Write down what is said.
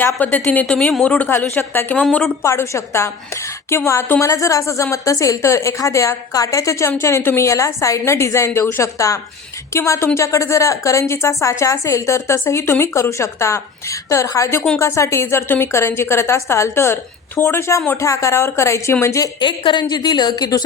या पद्धतीने तुम्ही मुरूड घालू शकता किंवा मुरूड पाडू शकता किंवा तुम्हाला जर असं जमत नसेल तर एखाद्या काट्याच्या चमच्याने तुम्ही याला साईडनं डिझाईन देऊ शकता किंवा तुमच्याकडे जर करंजीचा साचा असेल तर तसंही तुम्ही करू शकता. तर हळदी कुंकासाठी जर तुम्ही करंजी करत असाल तर थोड्याशा मोठ्या आकारावर करायची, म्हणजे एक करंजी दिलं की दुसऱ्या.